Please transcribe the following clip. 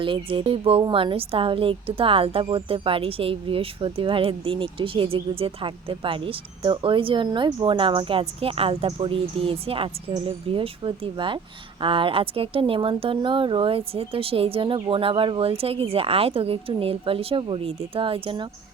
যে তুই বউ মানুষ, তাহলে একটু তো আলতা পরতে পারিস, এই বৃহস্পতিবারের দিন একটু সেজে গুজে থাকতে পারিস। তো ওই জন্যই বোন আমাকে আজকে আলতা পরিয়ে দিয়েছে। আজকে হলো বৃহস্পতিবার, আর আজকে একটা নেমন্তন্ন রয়েছে, তো সেই জন্য বোন আবার বলছে কি যে আয় তোকে একটু নেল পলিশও পরিয়ে দিই। তো ওই জন্য।